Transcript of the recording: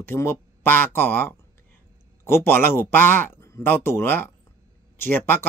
Thiaj muab pab koj. Kuv pom Lahu pab ntau tus lawm, tsis yog pab koj.